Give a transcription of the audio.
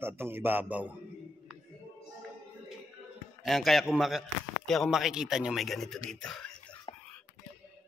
Itong ibabaw. Ayan, kaya kung makikita nyo may ganito dito. Ito.